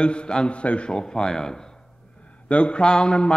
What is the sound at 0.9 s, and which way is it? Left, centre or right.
Speech, centre.